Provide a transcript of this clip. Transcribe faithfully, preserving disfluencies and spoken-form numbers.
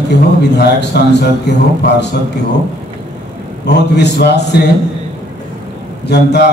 के हो, विधायक सांसद के हो, पार्षद के हो, बहुत विश्वास से जनता।